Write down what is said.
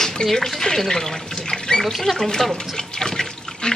그냥 이렇게 씻으면 되는 거잖아, 그치? 뭐 씻는 방법 따로 없지?